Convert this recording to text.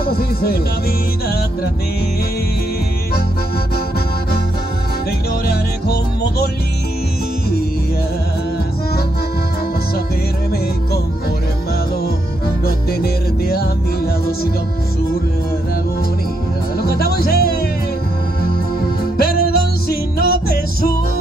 En la vida traté de ignorar cómo dolías, mas haberme conformado, no tenerte a mi lado sido absurda agonía. Lo cantamos, dice. Perdón si no te supe.